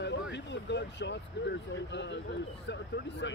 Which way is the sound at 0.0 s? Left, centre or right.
Left.